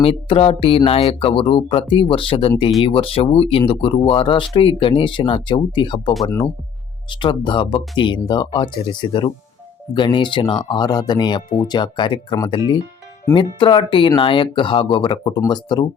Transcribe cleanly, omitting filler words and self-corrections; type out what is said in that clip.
Mitra T Nayak ಅವರು ಪ್ರತಿ ವರ್ಷದಂತೆ ಈ ವರ್ಷವೂ ಇಂದು ಗುರುವಾರ ಶ್ರೀ ಗಣೇಶನ ಚೌತಿ ಹಬ್ಬವನ್ನು ಶ್ರದ್ಧಾ ಭಕ್ತಿಯಿಂದ ಆಚರಿಸಿದರು. ಗಣೇಶನ ಆರಾಧನೆಯ ಪೂಜಾ ಕಾರ್ಯಕ್ರಮದಲ್ಲಿ ಮಿತ್ರಾ ಟಿ ನಾಯಕ್ ಹಾಗೂ ಅವರ ಕುಟುಂಬಸ್ಥರು.